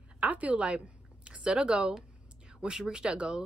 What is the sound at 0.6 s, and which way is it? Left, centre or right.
A woman's voice, right.